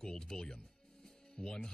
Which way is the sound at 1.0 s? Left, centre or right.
Centre.